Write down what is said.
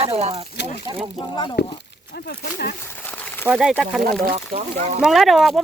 พอได้ตักขนม มองละดอกบ่